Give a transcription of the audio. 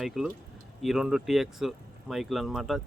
మైకులు, ఈ రెండు TX మైకులు అనమాట.